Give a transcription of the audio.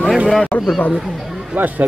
फिर बाद में। बस।